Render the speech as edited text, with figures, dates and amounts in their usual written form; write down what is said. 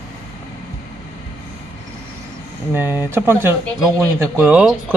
네, 첫 번째 로그인이 됐고요. 그